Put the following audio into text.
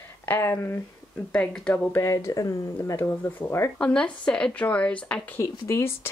Big double bed in the middle of the floor. On this set of drawers I keep these